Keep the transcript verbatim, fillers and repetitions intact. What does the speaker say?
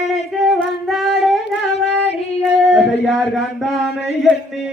எனக்கு வந்தாடு கவடிகள். அசையார் கந்தானை எண்ணி.